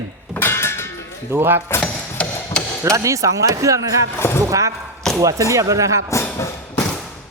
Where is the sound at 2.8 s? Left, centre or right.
Right.